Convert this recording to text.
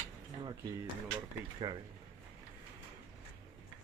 Ini lagi nelur tiga ini.